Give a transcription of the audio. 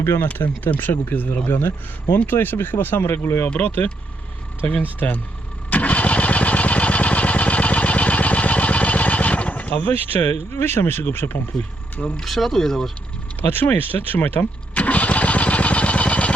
Wyrobione, ten przegub jest wyrobiony. Bo on tutaj sobie chyba sam reguluje obroty. Tak więc ten. A weź tam jeszcze go przepompuj. No przelatuje, zobacz. A trzymaj jeszcze, trzymaj tam.